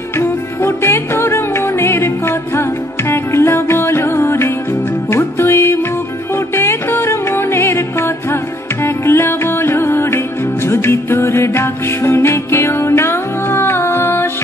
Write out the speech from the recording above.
মুখ ফুটে তোর মনের কথা একলা বলো রে, ও তুই মুখ ফুটে তোর মনের কথা একলা বলো রে, যদি তোর ডাক শুনে কেউ না।